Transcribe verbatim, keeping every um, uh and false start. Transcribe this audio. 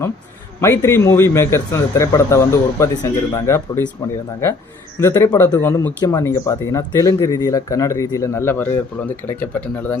Maithri movie makers இந்த திரைப்படத்தை வந்து உற்பத்தி செஞ்சுருந்தாங்க, ப்ரொடியூஸ் பண்ணியிருந்தாங்க. இந்த திரைப்படத்துக்கு வந்து முக்கியமாக நீங்கள் பார்த்தீங்கன்னா தெலுங்கு ரீதியில், கன்னட ரீதியில் நல்ல வரவேற்பு வந்து கிடைக்கப்பட்ட நிலை.